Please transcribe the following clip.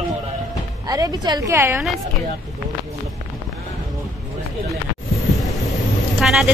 अरे अभी चल के आए हो ना इसके। खाना दे।